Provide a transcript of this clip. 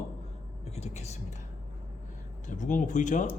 이렇게 넣겠습니다. 자, 무거운 거 보이죠?